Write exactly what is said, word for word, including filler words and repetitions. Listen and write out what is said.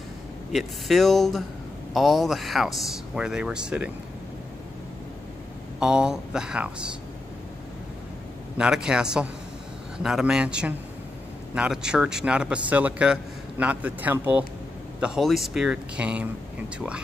It filled all the house where they were sitting. All the house. Not a castle, not a mansion, not a church, not a basilica, not the temple. The Holy Spirit came into a